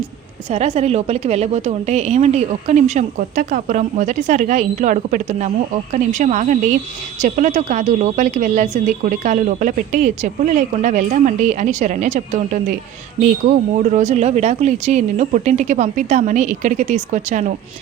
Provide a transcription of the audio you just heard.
సరాసరి లోపలికి వెళ్ళబోతూ ఉంటే, ఏమండి ఒక్క నిమిషం, కొత్త కాపురం మొదటిసారిగా ఇంట్లో అడుగు పెడుతున్నాము, ఒక్క నిమిషం ఆగండి, చెప్పులతో కాదు లోపలికి వెళ్ళాల్సింది, కుడికాలు లోపల పెట్టి చెప్పులు లేకుండా వెళ్దామండి అని శరణ్య చెప్తూ ఉంటుంది. నీకు 3 రోజుల్లో విడాకులు ఇచ్చి నిన్ను పుట్టింటికి పంపిద్దామని ఇక్కడికి తీసుకొచ్చాను.